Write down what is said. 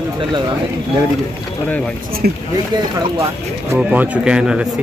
अरे भाई वो पहुंच चुके हैं NRSC।